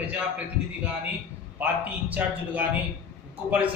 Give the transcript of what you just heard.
ప్రజాప్రతినిధి కానీ, పార్టీ ఇన్ఛార్జీలు కానీ ఉక్కు పరిశ్రమ.